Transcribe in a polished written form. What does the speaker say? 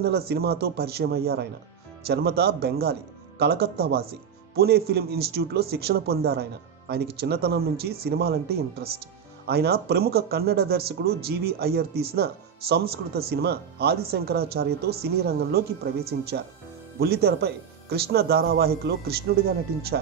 సినిమాతో పరిచయం అయ్యారాయన. జన్మత బెంగాలీ, కలకత్తా వాసి. పూణే ఫిలిం ఇన్స్టిట్యూట్లో శిక్షణ పొందారాయన. ఆయనకి చిన్నతనం నుంచి సినిమాలంటే ఇంట్రెస్ట్. ఆయన ప్రముఖ కన్నడ దర్శకుడు జీవి అయ్యర్ తీసిన సంస్కృత సినిమా ఆదిశంకరాచార్యతో సినీ రంగంలోకి ప్రవేశించారు. బుల్లితెరపై కృష్ణ ధారావాహికలో కృష్ణుడిగా నటించారు.